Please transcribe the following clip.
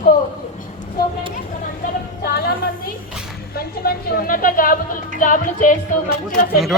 కోవచ్చు. So friends, మనందరం చాలా మంది మంచి మంచి ఉన్నత జాబులు చేస్తూ మంచిగా సెటిల్.